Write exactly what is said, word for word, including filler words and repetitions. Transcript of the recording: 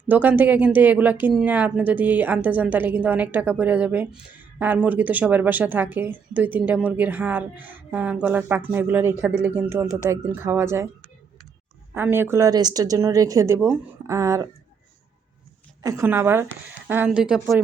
দোকান থেকে কিন্তু এগুলো কিনে আপনি যদি আনতে যান তাহলে কিন্তু অনেক টাকা পড়ে যাবে। আর মুরগি তো সবার বাসায় থাকে, দুই তিনটা মুরগির হাড়, গলার পাখনা এগুলো রেখে দিলে কিন্তু অন্তত একদিন খাওয়া যায়। আমি এগুলো রেস্টের জন্য রেখে দেব। আর এখন আবার দুই কাপ পরিমাণ।